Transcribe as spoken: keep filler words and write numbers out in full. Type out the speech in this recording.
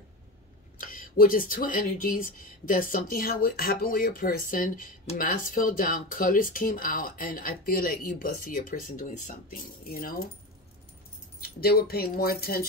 Which is two energies that something ha- happened with your person, mask fell down, colors came out, and I feel like you busted your person doing something, you know? They were paying more attention.